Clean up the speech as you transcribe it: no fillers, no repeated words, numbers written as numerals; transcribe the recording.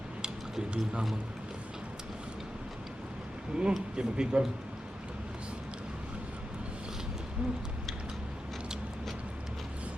กินพี่น้องมึง เก็บบักพริกก่อน